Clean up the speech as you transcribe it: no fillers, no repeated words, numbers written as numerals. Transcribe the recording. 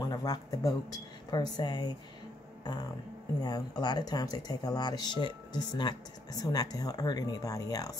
Want to rock the boat per se. You know, a lot of times they take a lot of shit just not to hurt anybody else.